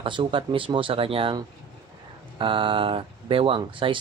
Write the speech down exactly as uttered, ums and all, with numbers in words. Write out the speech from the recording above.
Nakasukat mismo sa kanyang uh, bewang, size.